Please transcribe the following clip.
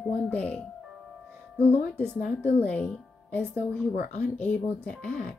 One day. The Lord does not delay as though he were unable to act.